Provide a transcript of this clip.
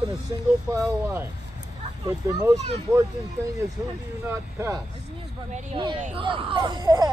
In a single file line. But the most important thing is, who do you not pass?